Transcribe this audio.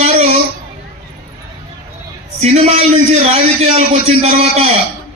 గారు సినిమాల నుంచి రాజకీయాలకు వచ్చిన తర్వాత.